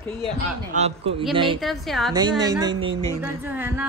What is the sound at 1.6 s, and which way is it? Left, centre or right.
Speech, centre.